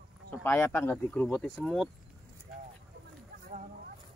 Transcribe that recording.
Supaya apa nggak digeromoti semut.